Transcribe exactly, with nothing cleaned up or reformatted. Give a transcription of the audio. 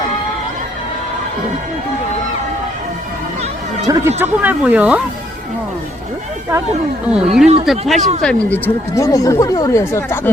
저렇게 조그매 보여? 어, 일 미터 팔십삼인데 저렇게 몸이 호리호리해서 작은.